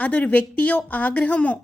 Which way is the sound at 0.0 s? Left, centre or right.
Left.